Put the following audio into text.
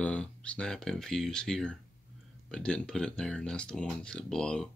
A snap-in fuse here, but didn't put it there, and that's the ones that blow.